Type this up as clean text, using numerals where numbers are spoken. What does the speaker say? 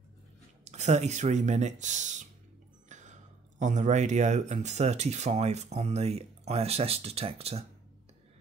33 minutes on the radio and 35 on the ISS detector.